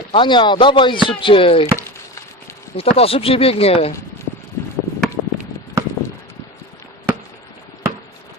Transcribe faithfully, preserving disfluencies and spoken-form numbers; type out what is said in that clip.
Ania, dawaj szybciej. Niech tata szybciej biegnie.